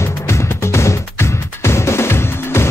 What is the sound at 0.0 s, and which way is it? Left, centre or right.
Music, left.